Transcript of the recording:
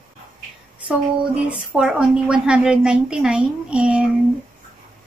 So, this for only 199 and